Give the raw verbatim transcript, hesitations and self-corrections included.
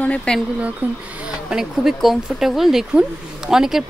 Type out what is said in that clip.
ধরনের প্যান্টগুলো এখন মানে খুবই কমফোর্টেবল। দেখুন অনেকের।